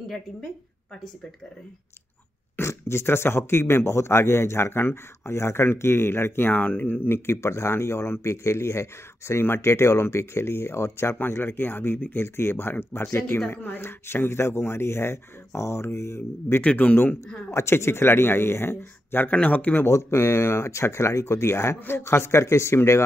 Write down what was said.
India team में participate कर रहे हैं। जिस तरह से हॉकी में बहुत आगे है झारखंड, और झारखंड की लड़कियां निक्की प्रधान ये ओलंपिक खेली है, सलीमा टेटे ओलंपिक खेली है, और 4-5 लड़कियां अभी भी खेलती है भारतीय टीम में। संगीता कुमारी है और बीटी डुंडुंग, अच्छी अच्छी खिलाड़ी आई हैं। झारखंड ने हॉकी में बहुत अच्छा खिलाड़ी को दिया है, खास करके सिमडेगा।